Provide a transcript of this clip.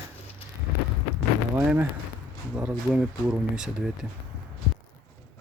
Заливаємо. Зараз будемо по уровню ся дивити.